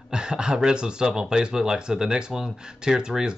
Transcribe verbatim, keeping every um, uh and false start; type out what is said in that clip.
I read some stuff on Facebook. Like I said, the next one, tier three, is